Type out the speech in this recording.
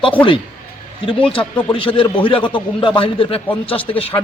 তখনই তৃণমূল ছাত্র পরিষদের বহিরাগত গুন্ডা বাহিনীদের প্রায় 50 থেকে 60।